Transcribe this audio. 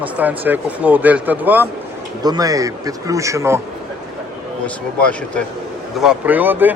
Станція EcoFlow Delta 2. До неї підключено, ось ви бачите, два прилади.